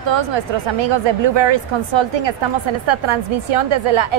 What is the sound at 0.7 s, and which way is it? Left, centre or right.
A woman's voice, right.